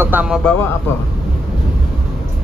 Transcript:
Pertama bawa apa?